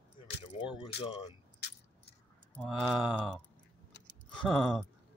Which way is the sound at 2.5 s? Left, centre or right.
Centre.